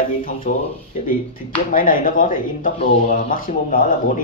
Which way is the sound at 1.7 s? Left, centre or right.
Left.